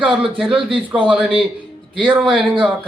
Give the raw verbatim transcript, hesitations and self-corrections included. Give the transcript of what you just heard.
అధికారులు చర్యలు తీసుకోవాలని తీవ్రమైన.